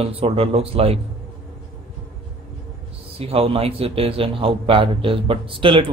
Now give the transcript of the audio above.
Solder looks like. See how nice it is and how bad it is, but still it